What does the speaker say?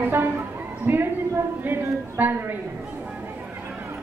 Some beautiful little ballerinas.